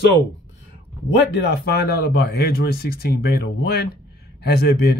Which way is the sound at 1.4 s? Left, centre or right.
Left.